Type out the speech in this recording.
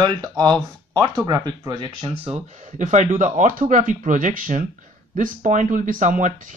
Result of orthographic projection. So if I do the orthographic projection, this point will be somewhat